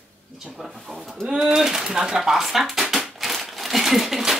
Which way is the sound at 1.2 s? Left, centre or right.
Centre.